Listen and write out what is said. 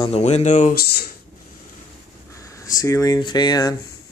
On the windows, ceiling fan.